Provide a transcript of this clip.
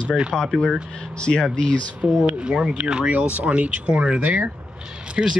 Very popular. So you have these four worm gear rails on each corner there. Here's the